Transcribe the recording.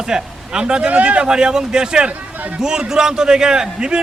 আমরা যেন দিতে পারি এবং দেশের দূর দূরান্ত থেকে বিভিন্ন।